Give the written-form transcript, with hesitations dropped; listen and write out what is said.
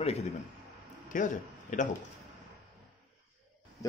রেখে দেবেন, ঠিক আছে? এটা হোক।